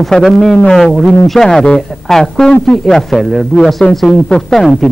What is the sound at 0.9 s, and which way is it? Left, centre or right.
Speech, centre.